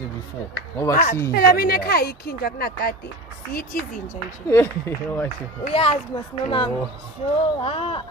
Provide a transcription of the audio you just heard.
Before ngoba kusinja. Ah, Phela mina ekhaya ikhinja kunakati, siyithi izinja nje. Uyazi masinoma. Oh. So ha.